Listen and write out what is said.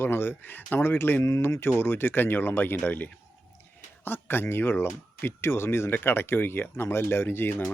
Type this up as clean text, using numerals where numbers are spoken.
പറഞ്ഞത് നമ്മുടെ വീട്ടിൽ എന്നും ചോറ് വെച്ച് കഞ്ഞിവെള്ളം ബാക്കിയുണ്ടാവില്ലേ, ആ കഞ്ഞിവെള്ളം പിറ്റേ ദിവസം ഇതിന്റെ കടയ്ക്ക് ഒഴിക്കുക. നമ്മളെല്ലാവരും ചെയ്യുന്നതാണ്.